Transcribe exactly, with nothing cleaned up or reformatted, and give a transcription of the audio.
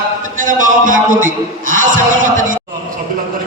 కృతజ్ఞత భావం నాకుంది. ఆ సంఘం అతని సభ్యులందరికీ.